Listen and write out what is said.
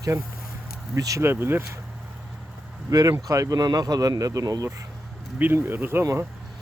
Biçilebilir. Verim kaybına ne kadar neden olur bilmiyoruz ama.